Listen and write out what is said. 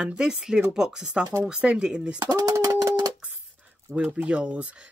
And this little box of stuff, I will send it in this box, will be yours.